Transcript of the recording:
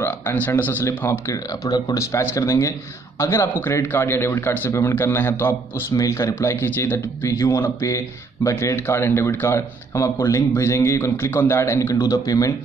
And send us a slip, हम आपके product को डिस्पैच कर देंगे। अगर आपको क्रेडिट कार्ड या डेबिट कार्ड से पेमेंट करना है तो आप उस मेल का रिप्लाई कीजिए that you want pay by credit card and debit card. हम आपको लिंक भेजेंगे, you can click on that and you can do the payment.